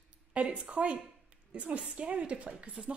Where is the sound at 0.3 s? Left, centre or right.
Right.